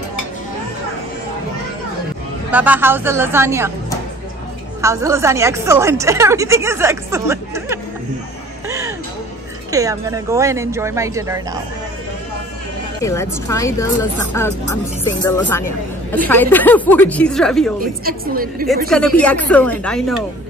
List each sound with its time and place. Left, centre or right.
2.5 s speech: centre
4.8 s speech: centre
8.6 s a sound: centre
9.7 s speech: centre
13.0 s a woman's voice: centre
18.0 s a woman's voice: right
18.9 s a woman's voice: centre